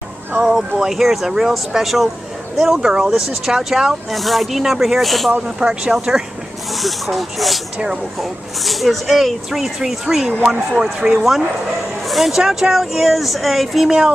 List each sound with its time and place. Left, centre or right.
0.4 s speech: centre
3.1 s speech: centre
5.6 s speech: centre
6.7 s speech: centre
7.7 s speech: centre
8.2 s speech: centre
13.8 s speech: centre